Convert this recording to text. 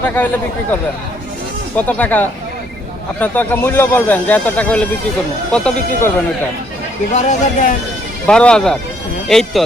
টাকা হলে বিক্রি করবেন? কত টাকা? আপনার তো একটা মূল্য বলবেন যে এত টাকা হলে বিক্রি করবেন। কত বিক্রি করবেন ওইটা? 12,000। এই তো।